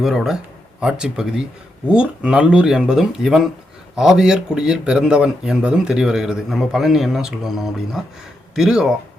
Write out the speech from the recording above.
இவரோட ஆட்சி பகுதி. ஊர் நல்லூர் என்பதும் இவன் ஆவியர் குடியில் பிறந்தவன் என்பதும் தெரிய வருகிறது. நம்ம பழனி என்ன சொல்லணும் அப்படின்னா திரு